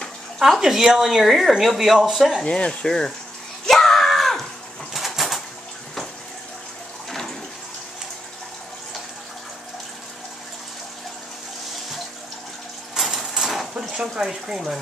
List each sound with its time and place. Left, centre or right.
0.4 s speech: centre
2.4 s speech: left
3.6 s screaming: centre
4.9 s bird: centre
7.1 s water: centre
12.9 s a sound: centre
13.9 s speech: centre